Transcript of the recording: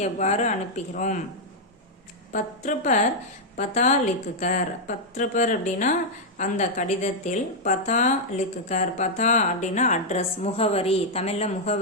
எவ்வாறு அனுப்புகிறோம்? பத்ர பர் பதா லிக்குகர். பத்ர பர் அப்படின்னா அந்த கடிதத்தில், பதா லிக்குகர், பதா அப்படின்னா அட்ரஸ், முகவரி, தமிழில்.